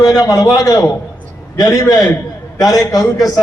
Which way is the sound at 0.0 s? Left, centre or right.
Left.